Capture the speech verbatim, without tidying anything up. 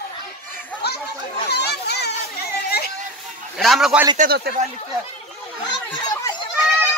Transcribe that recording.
এটা আমরা কয় লিখতে ধরছে, কয় লিখতে।